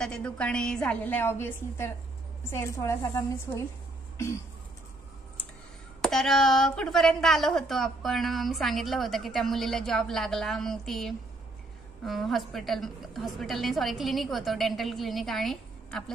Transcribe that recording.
ते दुकानही झालेलं आहे ऑब्विसली, तर सेल थोडासा कमीच होईल. तर कुठपर्यंत आलो होतो आपण? मी सांगितलं होतं की त्या मुलीला जॉब लागला, मग ती हॉस्पिटल, हॉस्पिटल नाही, सॉरी, क्लिनिक होतं, डेंटल क्लिनिक आणि आपलं.